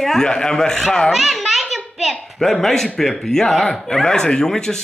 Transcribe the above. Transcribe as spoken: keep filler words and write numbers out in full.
Ja, en wij gaan... Wij meisje Pip. Wij meisje Pip, ja. En wij zijn jongetjes.